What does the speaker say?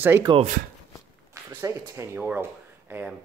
Sake of 10 euro,